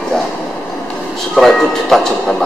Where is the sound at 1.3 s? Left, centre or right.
Centre.